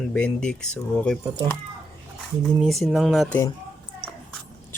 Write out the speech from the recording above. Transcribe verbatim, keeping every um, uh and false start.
Bendix. So okay pa to. Lilinisin lang natin.